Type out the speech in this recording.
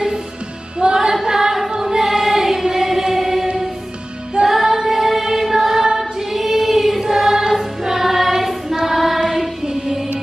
What a powerful name it is. The name of Jesus Christ, my King.